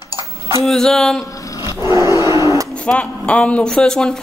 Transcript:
Who's the first one.